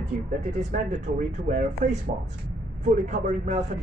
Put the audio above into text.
You that it is mandatory to wear a face mask, fully covering mouth and